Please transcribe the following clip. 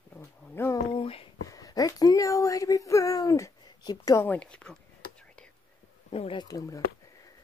No, no, no. It's nowhere to be found. Keep going. Keep going. It's right there. No, that's Luminor.